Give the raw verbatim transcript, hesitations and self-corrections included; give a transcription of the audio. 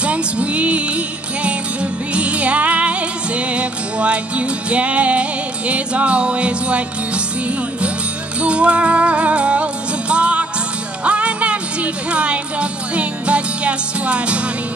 Since we came to be, as if what you get is always what you see. The world is a box, an empty kind of thing, but guess what, honey?